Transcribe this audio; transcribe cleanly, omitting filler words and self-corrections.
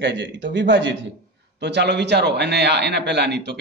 છે, એ તો વિભાજ્ય છે. તો ચાલો વિચારો, અને એના પહેલાની તો.